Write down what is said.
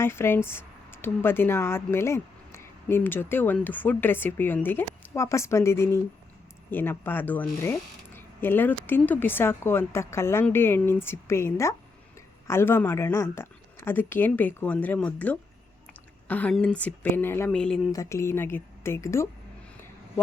Hi friends, ತುಂಬ ದಿನ ಆದಮೇಲೆ ನಿಮ್ಮ ಜೊತೆ ಒಂದು ಫುಡ್ ರೆಸಿಪಿಯೊಂದಿಗೆ ವಾಪಸ್ ಬಂದಿದ್ದೀನಿ. ಏನಪ್ಪ ಅದು ಅಂದರೆ, ಎಲ್ಲರೂ ತಿಂದು ಬಿಸಾಕೋ ಅಂತ ಕಲ್ಲಂಗಡಿ ಹಣ್ಣಿನ ಸಿಪ್ಪೆಯಿಂದ ಹಲ್ವ ಮಾಡೋಣ ಅಂತ. ಅದಕ್ಕೇನು ಬೇಕು ಅಂದರೆ, ಮೊದಲು ಆ ಹಣ್ಣಿನ ಸಿಪ್ಪೆನೆಲ್ಲ ಮೇಲಿಂದ ಕ್ಲೀನಾಗಿ ತೆಗೆದು.